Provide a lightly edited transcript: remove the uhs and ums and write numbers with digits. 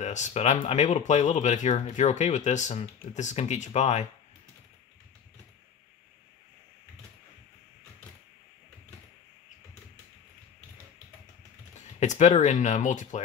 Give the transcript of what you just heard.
This, but I'm able to play a little bit if you're okay with this, and if this is going to get you by. It's better in multiplayer.